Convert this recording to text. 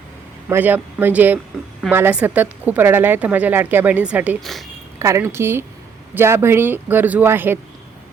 माझ्या म्हणजे मला सतत खूप रडायला येतं माझ्या लाडक्या बहिणींसाठी, कारण की ज्या बहिणी गरजू आहेत.